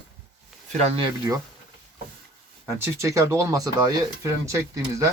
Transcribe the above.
frenleyebiliyor. Yani çift çekerde olmasa dahi freni çektiğinizde.